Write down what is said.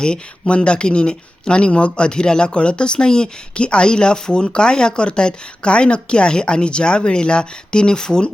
मंदाकिनीने. आणि मग अधिराला कळतच नाही आहे की आईला फोन काय या करतायत, काय नक्की आहे. आणि ज्या वेळेला तिने फोन